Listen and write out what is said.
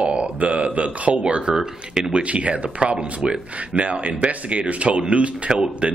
The co-worker in which he had the problems with. Now, investigators told the